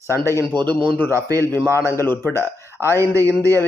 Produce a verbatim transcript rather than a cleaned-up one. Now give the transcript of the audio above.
சண்டையின் போது மூன்று ரஃபேல் விமானங்கள் உட்பட ஐந்து இந்திய.